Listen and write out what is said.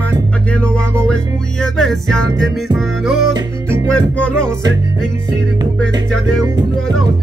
A que lo hago es muy especial, que mis manos tu cuerpo roce en circunferencia de 1 a 2.